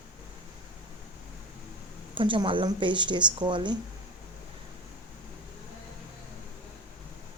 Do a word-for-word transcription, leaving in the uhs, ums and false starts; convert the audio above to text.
కొంచెం అల్లం పేస్ట్ వేసుకోవాలి.